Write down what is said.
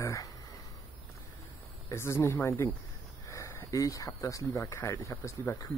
Es ist nicht mein Ding. Ich hab das lieber kalt, ich hab das lieber kühl.